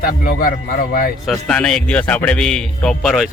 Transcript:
Blogger મારો ભાઈ. સસ્તા ને એક દિવસ આપણે બી ટોપ પર હોય.